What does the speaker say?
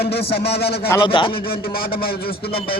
సమాధానం కలొద్దా? మాట మనం చూస్తున్నాం.